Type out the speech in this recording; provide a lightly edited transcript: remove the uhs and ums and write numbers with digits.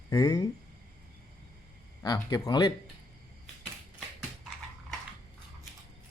เฮ้ย อ้าวเก็บของเล่น